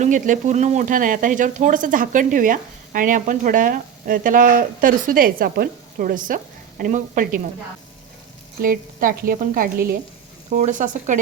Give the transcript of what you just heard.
घेतलं आहे, पूर्ण मोठा नाही. आता ह्याच्यावर थोडंसं झाकण ठेवूया आणि आपण थोडा त्याला तरसू द्यायचं आपण थोडंसं आणि मग पलटी मारू. प्लेट ताटली आपण काढलेली आहे. थोडंसं असं कडे.